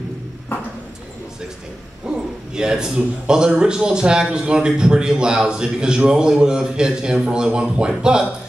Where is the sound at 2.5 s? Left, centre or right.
Centre.